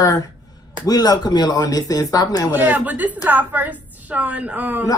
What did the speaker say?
We love Camila on this end. Stop playing with us. Yeah, but this is our first Sean. No,